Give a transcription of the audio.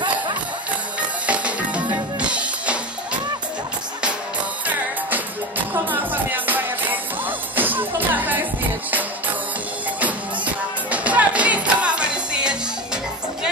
Sir, come off of me and go ahead. Come off of the stage. Sir, please come off of the stage.